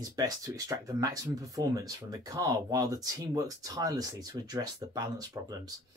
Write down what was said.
His best to extract the maximum performance from the car while the team works tirelessly to address the balance problems.